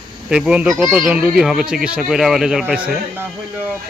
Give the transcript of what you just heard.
এই পর্যন্ত কতজন রুগী হবে চিকিৎসা করে আবার রেজাল্ট পাইছে? না হইলেও।